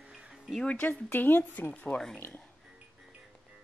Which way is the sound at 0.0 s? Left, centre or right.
Centre.